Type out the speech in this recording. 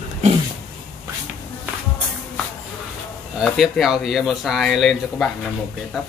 Tiếp theo thì em bonsai lên cho các bạn là một cái tác.